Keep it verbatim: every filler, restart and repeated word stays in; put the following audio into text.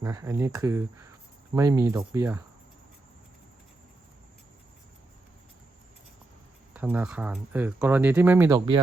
นะ อันนี้คือ ไม่มีดอกเบี้ย ธนาคาร เออ กรณีที่ไม่มีดอกเบี้ย